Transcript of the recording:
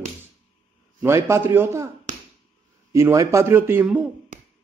No hay patriota y no hay patriotismo.